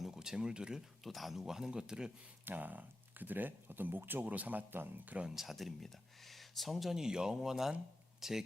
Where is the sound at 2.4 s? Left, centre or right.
Right.